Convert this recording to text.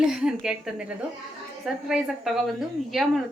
ನಾನು ಕೇಕ್ ತಂದಿರೋದು. ಸರ್ಪ್ರೈಸಾಗಿ ತೊಗೊಬಂದು.